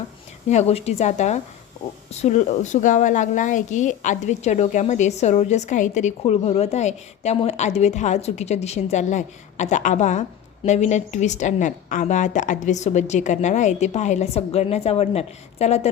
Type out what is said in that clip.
ह्या गोष्टीचा आता सुगावा लागला आहे की अद्वैतच्या डोक्यामध्ये सरोजच काहीतरी खूळ भरवत आहे, त्यामुळे अद्वैत हा चुकीच्या दिशेने चालला आहे. आता आबा नवीनच ट्विस्ट आणणार. आबा आता अद्वैतसोबत जे करणार आहे ते पाहायला सगळ्यांनाच आवडणार. चला तर.